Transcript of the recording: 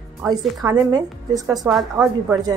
और इसे खाने में तो इसका स्वाद और भी बढ़ जाए।